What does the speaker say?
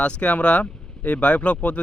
আজকে আমরা এই বায়োফ্লক পদ্ধতি।